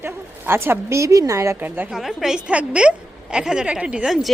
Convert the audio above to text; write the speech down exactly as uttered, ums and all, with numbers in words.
আচ্ছা, বেবি নায়রা কাট দেখেন, colour price থাকবে এক হাজার টাকা। ডিজাইন।